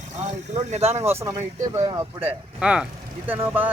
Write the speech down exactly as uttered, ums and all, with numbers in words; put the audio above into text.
ఇక్కడ నిదానంగా వస్తున్నాం, ఇట్టే పోయాం అప్పుడే. ఆ. ఇతను బాగా.